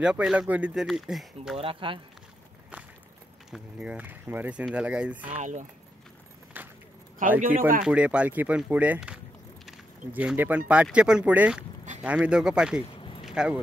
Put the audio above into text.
या पहिला कोणीतरी. बोरा खा. भारी सीन झाला गाईज. हा, आलो. खाऊ घेऊ पालखी पण नका. पुढे, पालखी पण पुढे, झेंडे पण पाठचे पण पुढे, आम्ही दोघं पाठी. काय बोल.